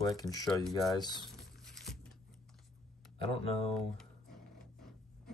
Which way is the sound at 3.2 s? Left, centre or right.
Centre.